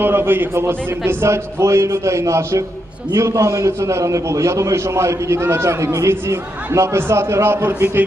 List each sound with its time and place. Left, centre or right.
0.0 s a man's voice: right